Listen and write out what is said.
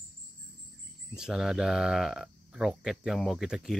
Di sana ada roket yang mau kita kirim.